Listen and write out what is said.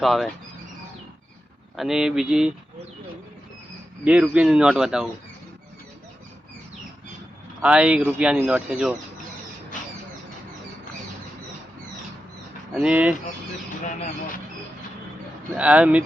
આવે. અને બીજી 2 રૂપિયાની નોટ બતાવું. આ 1 રૂપિયાની નોટ છે જો. અને આ.